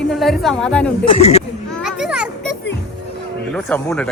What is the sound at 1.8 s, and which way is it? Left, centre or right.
Children playing, centre.